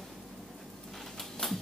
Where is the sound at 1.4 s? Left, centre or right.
Centre.